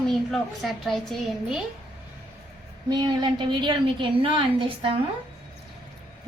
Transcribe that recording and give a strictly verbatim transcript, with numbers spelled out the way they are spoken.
మీ ఇంట్లో ఒకసారి ట్రై చేయండి. మేము ఇలాంటి వీడియోలు మీకు ఎన్నో అందిస్తాము.